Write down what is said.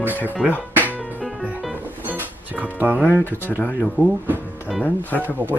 됐고요. 네, 이제 각방을 교체를 하려고 일단은 살펴보고.